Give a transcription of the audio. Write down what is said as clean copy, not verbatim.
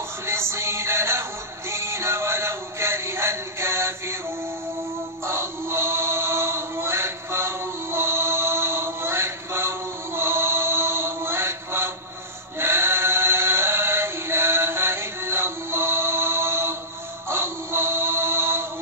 مخلصين له الدين ولو كره الكافرون. الله أكبر، الله أكبر، الله أكبر، لا إله إلا الله، الله.